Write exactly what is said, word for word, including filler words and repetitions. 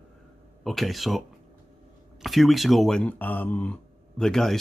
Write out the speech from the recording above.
Okay, so a few weeks ago when um, the guys